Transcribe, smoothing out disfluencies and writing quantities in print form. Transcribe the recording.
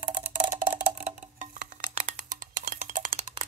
(no speech)